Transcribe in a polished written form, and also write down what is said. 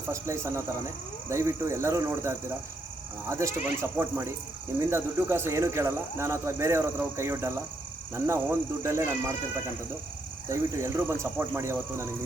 First place ಅನ್ನೋ ಥರನೇ. ದಯವಿಟ್ಟು ಎಲ್ಲರೂ ನೋಡ್ತಾ ಇರ್ತೀರ, ಆದಷ್ಟು ಬಂದು ಸಪೋರ್ಟ್ ಮಾಡಿ. ನಿಮ್ಮಿಂದ ದುಡ್ಡು ಕಾಸು ಏನೂ ಕೇಳಲ್ಲ ನಾನು, ಅಥವಾ ಬೇರೆಯವ್ರ ಹತ್ರ ಹೋಗಿ ಕೈ ಒಡ್ಡಲ್ಲ. ನನ್ನ ಓನ್ ದುಡ್ಡಲ್ಲೇ ನಾನು ಮಾಡ್ತಿರ್ತಕ್ಕಂಥದ್ದು. ದಯವಿಟ್ಟು ಎಲ್ಲರೂ ಬಂದು ಸಪೋರ್ಟ್ ಮಾಡಿ. ಅವತ್ತು ನನಗೆ.